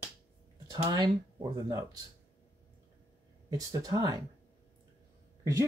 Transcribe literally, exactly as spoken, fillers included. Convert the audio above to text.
The time or the notes? It's the time. Because you